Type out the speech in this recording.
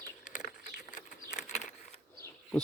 Bu